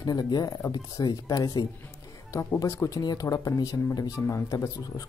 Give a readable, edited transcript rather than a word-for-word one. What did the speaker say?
लग गया है अभी सही पहले से ही। तो आपको बस कुछ नहीं है, थोड़ा परमिशन मांगता है बस।